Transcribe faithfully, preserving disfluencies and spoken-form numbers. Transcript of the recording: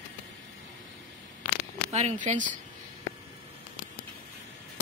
பாருங்க ஃப்ரெண்ட்ஸ்.